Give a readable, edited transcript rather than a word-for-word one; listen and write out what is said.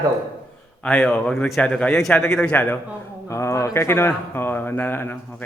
Ay, oh, wag nag-shadow ka. Yung shadow kita yung shadow. Oo nga. Parang Oh, kaya kinuha. Oh, na ano, okay.